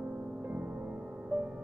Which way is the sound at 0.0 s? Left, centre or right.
Right.